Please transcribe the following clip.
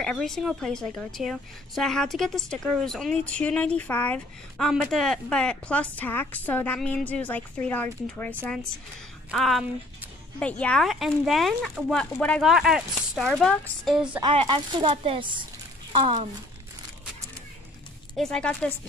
Every single place I go to. So I had to get the sticker. It was only $2.95, but plus tax, so that means it was like $3.20. But yeah, and then what I got at Starbucks is I actually got this,